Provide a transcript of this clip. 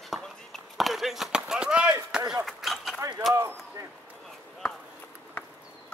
One deep. Here you go, James. Right, right. There you go. There you go. Game. Oh my gosh.